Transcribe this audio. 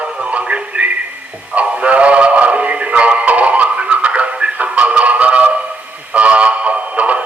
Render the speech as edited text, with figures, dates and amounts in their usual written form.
मंगेशजी, आपल्या आणि समोर बसलेल्या सगळ्या स्टेशन बांधवांना नमस्कार.